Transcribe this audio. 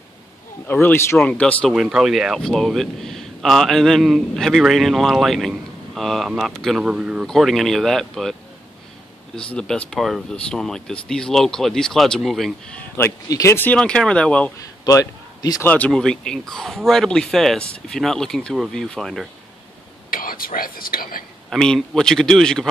A really strong gust of wind, probably the outflow of it. And then heavy rain and a lot of lightning. I'm not going to be recording any of that, but this is the best part of the storm like this. These clouds are moving. Like, you can't see it on camera that well, but these clouds are moving incredibly fast if you're not looking through a viewfinder. God's wrath is coming. I mean, what you could do is you could